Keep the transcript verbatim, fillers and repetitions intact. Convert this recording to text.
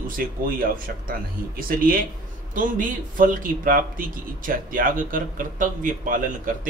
उसे कोई आवश्यकता नहीं। इसलिए तुम भी फल की प्राप्ति की इच्छा त्याग कर कर्तव्य पालन करते।